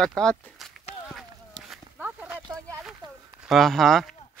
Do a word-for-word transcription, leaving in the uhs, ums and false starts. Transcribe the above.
Zacate. Ajá.